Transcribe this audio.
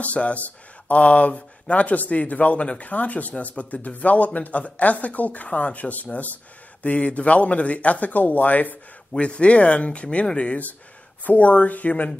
Process of not just the development of consciousness, but the development of ethical consciousness, the development of the ethical life within communities for human